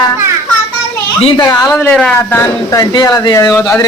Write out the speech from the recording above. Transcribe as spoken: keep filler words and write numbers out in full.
దీంతో కాలదులేరా, దాని అంటే అది అది.